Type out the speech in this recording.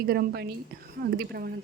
गरम पाणी अगदी प्रमाणात.